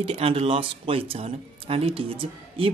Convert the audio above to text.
And last question, and it is, if